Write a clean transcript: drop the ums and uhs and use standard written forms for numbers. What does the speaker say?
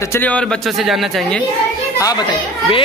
तो चलिए और बच्चों से जानना चाहेंगे, आप बताइए।